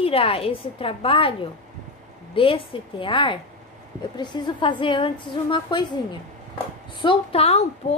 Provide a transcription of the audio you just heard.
Tirar esse trabalho desse tear, eu preciso fazer antes uma coisinha. Soltar um pouco.